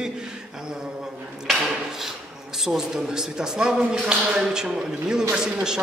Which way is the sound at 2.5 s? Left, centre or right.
Centre.